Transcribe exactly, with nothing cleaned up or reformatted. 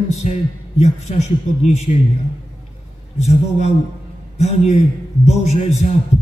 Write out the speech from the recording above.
Ręce jak w czasie podniesienia. Zawołał: Panie Boże, zapomnij.